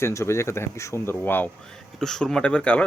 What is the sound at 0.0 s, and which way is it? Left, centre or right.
Speech, left.